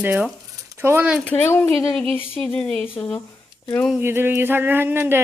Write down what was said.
저번에 드래곤 기들이기 시즌에 있어서 드래곤 기들이기 살을 했는데.